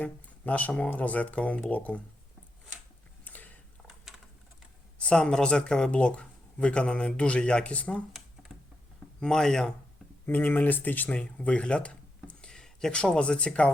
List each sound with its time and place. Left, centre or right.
0.0 s a sound: left
0.9 s speech: left
3.2 s a sound: left
4.9 s speech: left
9.2 s speech: centre
10.2 s speech: left
11.1 s speech: left